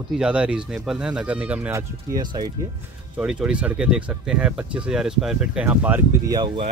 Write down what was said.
बहुत ही ज़्यादा रीजनेबल है। नगर निगम में आ चुकी है साइट ये। चौड़ी चौड़ी सड़कें देख सकते हैं। 25,000 स्क्वायर फीट का यहाँ पार्क भी दिया हुआ है।